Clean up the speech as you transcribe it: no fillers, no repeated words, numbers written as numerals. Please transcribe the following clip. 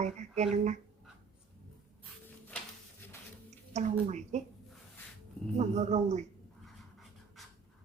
นะแค่นั้นนะ เอาลงใหม่สิ มันเอาลงใหม่